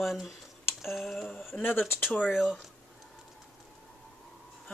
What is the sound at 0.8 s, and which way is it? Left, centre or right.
Speech, centre.